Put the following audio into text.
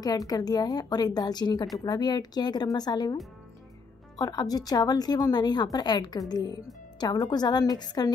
Add कर दिया है और एक दालचीनी का टुकड़ा भी ऐड किया है गरम मसाले में। और अब जो चावल थे वो मैंने यहाँ पर ऐड कर दिए हैं। चावलों को ज़्यादा मिक्स करने